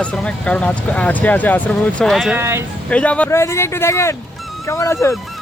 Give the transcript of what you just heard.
আশ্রমে, কারণ আজকে আছে আশ্রমে উৎসব আছে। এই যে আবার এদিকে একটু দেখেন কেমন আছেন।